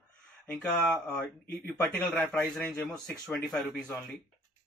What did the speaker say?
ఇంకా ఈ particular price range ఏమో 625 rupees only.